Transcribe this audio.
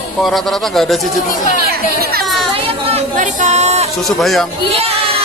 Kok rata-rata nggak ada cicip? Mari, Kak. Susu bayam? Iya.